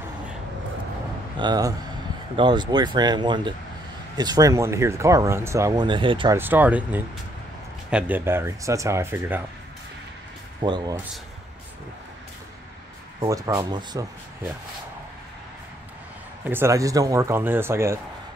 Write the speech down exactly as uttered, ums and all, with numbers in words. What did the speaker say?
Uh, her daughter's boyfriend wanted to, his friend wanted to hear the car run, so I went ahead and tried to start it, and it had a dead battery. So that's how I figured out what it was, or what the problem was. So yeah, like I said, I just don't work on this. I got